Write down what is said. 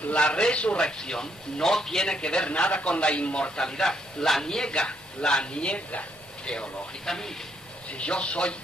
La resurrección no tiene que ver nada con la inmortalidad. La niega teológicamente. Si yo soy